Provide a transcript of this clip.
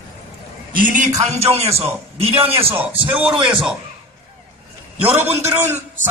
이미 강정에서, 밀양에서, 세월호에서 여러분들은.